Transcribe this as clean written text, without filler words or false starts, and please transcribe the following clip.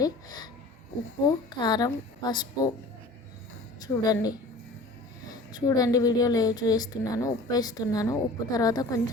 ఉప్పు, కారం, పసుపు. చూడండి చూడండి, వీడియోలో వేస్తున్నాను. ఉప్పు వేస్తున్నాను. ఉప్పు తర్వాత కొంచెం.